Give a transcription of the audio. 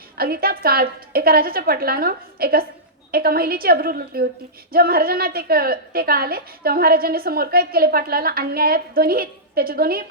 अगदी त्याच काळात एका राजाच्या पाटलानं एका एका महिलेची अब्रू लुटली होती. जेव्हा महाराजांना ते कळाले, तेव्हा महाराजांनी समोर कैद केले पाटलाला आणि न्यायात त्याचे दोन्ही.